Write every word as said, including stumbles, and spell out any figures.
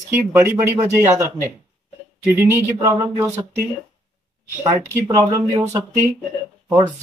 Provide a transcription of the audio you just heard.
इसकी बड़ी बड़ी वजह याद रखने, किडनी की प्रॉब्लम भी हो सकती है, हार्ट की प्रॉब्लम भी हो सकती और।